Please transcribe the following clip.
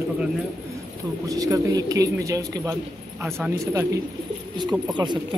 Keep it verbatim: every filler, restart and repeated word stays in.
पकड़ने का। तो कोशिश करते हैं ये केज में जाए उसके बाद आसानी से, ताकि इसको पकड़ सकते हैं।